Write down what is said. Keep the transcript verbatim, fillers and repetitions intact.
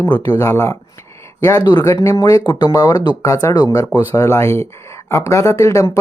मृत्यू झाला. या दुर्घटनेमुळे कुटुंबावर दुःखाचा डोंगर कोसळला आहे. अपघातातील डंपर.